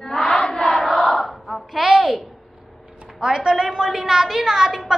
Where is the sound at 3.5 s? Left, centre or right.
Centre.